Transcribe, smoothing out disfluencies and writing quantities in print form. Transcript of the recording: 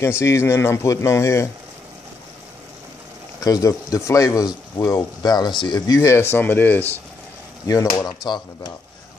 Seasoning I'm putting on here, because the flavors will balance it. If you have some of this, you'll know what I'm talking about.